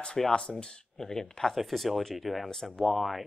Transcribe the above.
We ask them, again, pathophysiology, do they understand why?